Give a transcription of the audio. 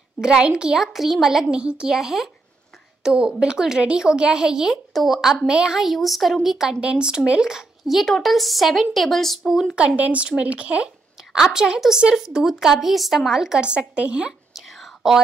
Grind किया, cream अलग नहीं किया है। तो बिल्कुल रेडी हो गया है ये। तो अब मैं यहाँ यूज़ करूँगी कंडेंस्ड मिल्क। ये total 7 tablespoon condensed milk है। आप चाहें तो सिर्फ दूध का भी इस्तेमाल कर सकते हैं। और